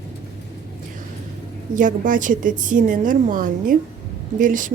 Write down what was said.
Як бачите, ціни нормальні, більш.